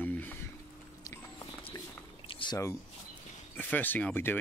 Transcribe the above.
So the first thing I'll be doing